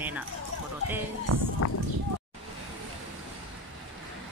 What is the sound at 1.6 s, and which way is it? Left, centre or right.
Speech, left.